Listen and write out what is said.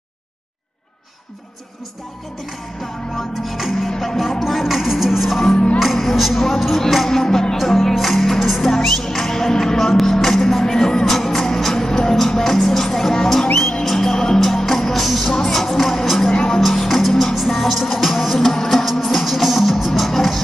В этих местах отдыхает Бамонт, и непонятно, откуда здесь он. Круглый живот и полно понтов, подуставший Ален Делон. Между нами люди, целый коридор, не боится расстояния, одеколон. Так мой смешался в мой разговор. Видимо, не знаю, что такое дурной тон, значит, я тебя хорошо.